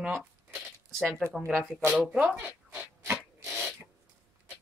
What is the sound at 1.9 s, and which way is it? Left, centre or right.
Rub, centre.